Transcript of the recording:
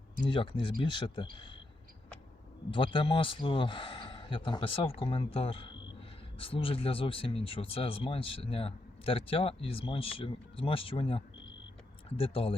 Ніяк не збільшите. 2Т масло, я там писав коментар, служить для зовсім іншого. Це зменшення тертя і змащування деталей.